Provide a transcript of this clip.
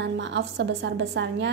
Maaf sebesar-besarnya.